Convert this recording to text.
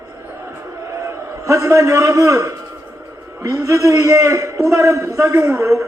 하지만 여러분, 민주주의의 또 다른 부작용으로